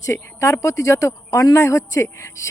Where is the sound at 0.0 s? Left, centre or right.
Left.